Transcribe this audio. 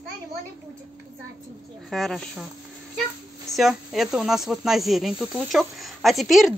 Станем, он и будет пузатеньким. Хорошо. Все. Все, это у нас вот на зелень тут лучок. А теперь